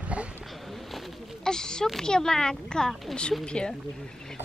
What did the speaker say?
Een soepje maken. Een soepje?